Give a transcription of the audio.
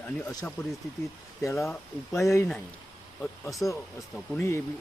आणि अशा परिस्थितीत त्याला उपायही नाही असं असतं. कुणी.